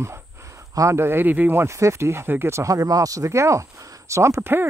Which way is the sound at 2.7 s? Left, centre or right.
Right.